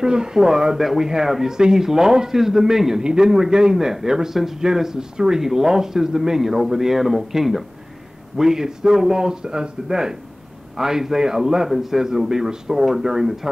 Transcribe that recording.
The flood that we have, you see, he's lost his dominion. He didn't regain that. Ever since Genesis 3, he lost his dominion over the animal kingdom. It's still lost to us today. Isaiah 11 says it'll be restored during the time.